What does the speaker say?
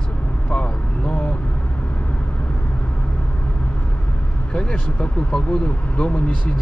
Полно. Конечно, в такую погоду дома не сидишь.